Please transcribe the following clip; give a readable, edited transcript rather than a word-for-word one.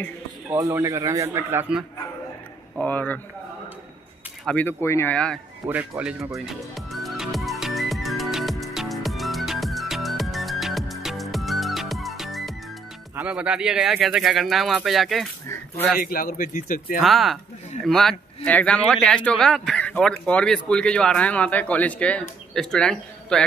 Call लोने कर रहे हैं अभी अपने क्लास में, और अभी तो कोई नहीं आया है, पूरे कॉलेज में कोई नहीं है। हमें बता दिया गया है कैसे क्या करना है वहाँ पे जाके। पूरा 1 लाख रुपए जीत सकते हैं। हाँ, वहाँ एग्जाम होगा, टेस्ट होगा, और भी स्कूल के जो आ रहे हैं वहाँ पे कॉलेज के स्टूडेंट, तो।